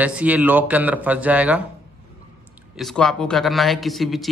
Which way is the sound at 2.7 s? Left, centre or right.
Centre.